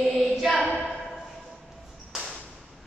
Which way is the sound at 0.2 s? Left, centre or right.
Centre.